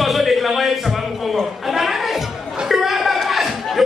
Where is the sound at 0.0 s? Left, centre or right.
Centre.